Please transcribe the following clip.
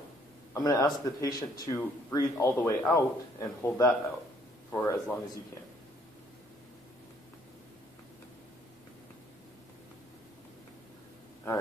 I'm going to ask the patient to breathe all the way out and hold that out for as long as you can. All